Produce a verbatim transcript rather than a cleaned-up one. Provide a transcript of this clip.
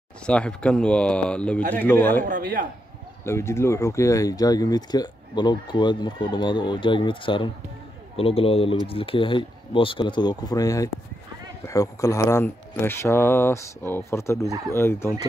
Saaxiibkan waa laba jidlo waaye. Laba jidlo wuxuu ka yahay jaayga midka baloog koowaad markuu dhamaado oo jaayga midka saaran, baloog labaad oo laba jidlo ka yahay, boos kaleetood oo ku furan yahay. Waxay ku kala haraan meeshaas oo farta dhowda ku aadi doonto.